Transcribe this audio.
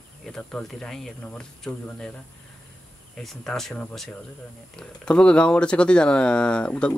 यता तलतिर आएँ, एक नम्बर चौकीभन्दा यता एकछिन तास खेल्न बसेँ हजुर। अनि त्यो तपाईँको गाउँबाट चाहिँ कतिजना उता?